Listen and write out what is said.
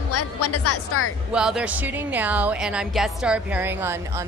When does that start? Well, they're shooting now, and I'm guest star appearing on